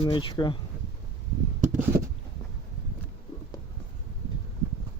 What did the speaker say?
Ничка.